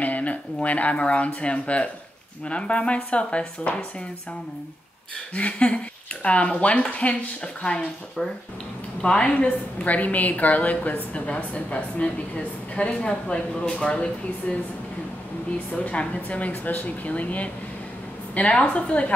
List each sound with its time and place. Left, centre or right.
0.0 s a woman's voice: left
5.3 s a woman's voice: left
9.0 s a woman's voice: left
9.3 s a woman's voice: left
11.2 s a woman's voice: left
15.8 s a woman's voice: left